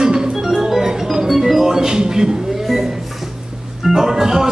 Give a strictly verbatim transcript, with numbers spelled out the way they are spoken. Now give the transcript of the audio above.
You. Lord keep you. Lord cause